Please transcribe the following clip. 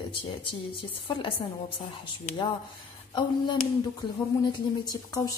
تيصفر الأسنان هو بصراحة شوية، اولا من دوك الهرمونات اللي ما تيبقاوش.